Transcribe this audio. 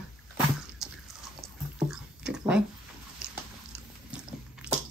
Chick-fil-A.